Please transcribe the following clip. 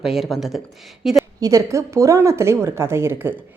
பெயர் வந்தது. இதற்கு புராணத்திலே ஒரு கதை இருக்குது.